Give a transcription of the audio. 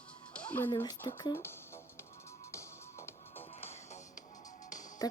У мене ось таке.